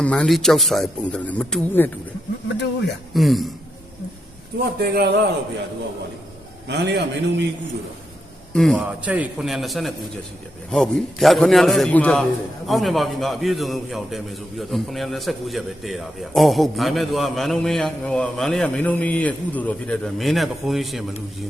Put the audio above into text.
မန္တလေးကျောက်စာရဲ့ပုံစံနဲ့မတူဘူးနဲ့တူတယ် မတူဘူးဗျာ။ သူကတေကာသားတော့ဗျာသူကဟိုလေမန်းလေးကမင်းတုန်းမင်းကုသိုလ်တော့ဟိုချက်929ချက်ရှိတယ်ဗျာ။ ဟုတ်ပြီဒါ929ချက်သေးတယ်။ အောက်မြန်မာပြည်မှာအပြည့်စုံဆုံးဖြစ်အောင်တည်မယ်ဆိုပြီးတော့သူ929ချက်ပဲတည်တာဗျာ။ အော်ဟုတ်ပြီ။ ဒါပေမဲ့သူကမန်းတုံးမင်းကဟိုမန်းလေးကမင်းတုန်းမင်းရဲ့ကုသိုလ်တော်ဖြစ်တဲ့အတွက်မင်းနဲ့ပခုံးရှင်မလူချင်း။